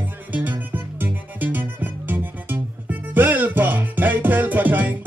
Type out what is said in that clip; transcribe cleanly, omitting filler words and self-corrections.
Pelpa, hey Pelpa time.